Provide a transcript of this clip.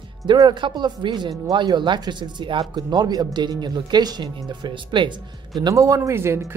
There are a couple of reasons why your Life360 app could not be updating your location in the first place. The number one reason could